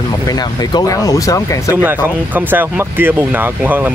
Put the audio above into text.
1,5 thì cố gắng ngủ sớm càng sớm. Chung là không sao, mất kia bù nợ cũng hơn là.